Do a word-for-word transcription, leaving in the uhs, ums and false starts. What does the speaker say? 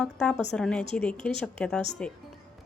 पसरण्याची देखील शक्यता असते.